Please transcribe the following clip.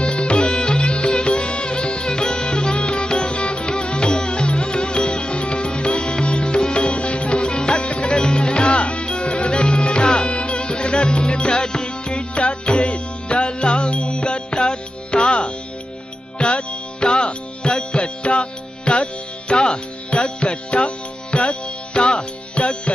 Ta ta ta ta ta ta ta.